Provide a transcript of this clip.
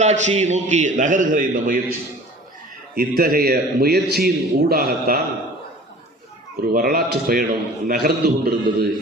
ஆட்சியை நோக்கி நகர்கிற இந்த முயற்சி, இத்தகைய முயற்சியின் ஊடாகத்தான் ஒரு வரலாற்று பயணம் நகர்ந்து கொண்டிருந்தது.